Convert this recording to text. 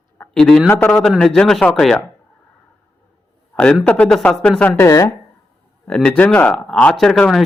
ఇది విన్న తర్వాత నేను నిజంగా షాక్ అయ్యా. అది ఎంత పెద్ద సస్పెన్స్ అంటే నిజంగా ఆశ్చర్యకరమైన.